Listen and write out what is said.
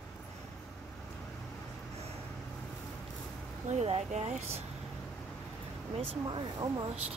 Look at that, guys. I made some art, almost.